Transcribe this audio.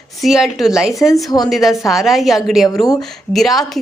CL2 licence ಹೊಂದಿದ ಸಾರಾಯಿ ಅಂಗಡಿಯವರು ಗಿರಾಕಿ.